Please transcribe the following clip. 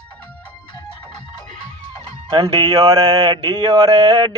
Deo रे deo रे।